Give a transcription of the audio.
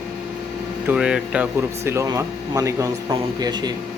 ট্যুরের একটা গ্রুপ ছিল আমার, মানিকগঞ্জ ভ্রমণ পিয়াসী।